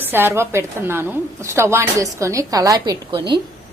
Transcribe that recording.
శార్వా పెడుతున్నాను. Stove on చేసుకొని కళాయి పెట్టుకొని.